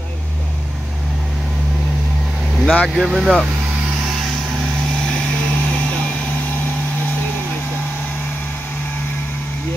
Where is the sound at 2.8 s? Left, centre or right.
Centre.